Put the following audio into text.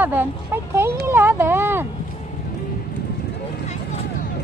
By K11.